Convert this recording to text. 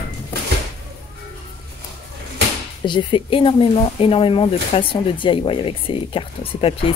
J'ai fait énormément, énormément de créations de DIY avec ces cartons, ces papiers.